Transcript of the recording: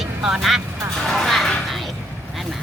พอนะเพราะว่าไอ้นั่นมา